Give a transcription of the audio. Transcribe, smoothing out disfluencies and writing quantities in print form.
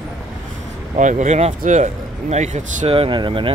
Right, we're going to have to make a turn in a minute.